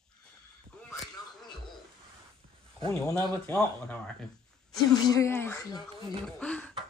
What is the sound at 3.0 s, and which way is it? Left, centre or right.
Speech, centre.